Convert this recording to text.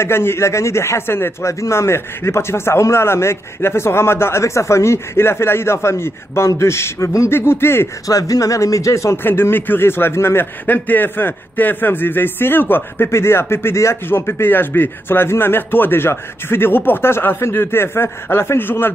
A gagné des hasanettes sur la vie de ma mère. Il est parti faire sa Umrah à la Mecque, il a fait son ramadan avec sa famille, il a fait l'Aïd en famille. Bande de vous me dégoûtez. Sur la vie de ma mère, les médias, ils sont en train de m'écœurer sur la vie de ma mère. Même TF1, TF1, vous avez serré ou quoi? PPDA, PPDA qui joue en PPHB. Sur la vie de ma mère, toi déjà. Tu fais des reportages à la fin de TF1, à la fin du journal.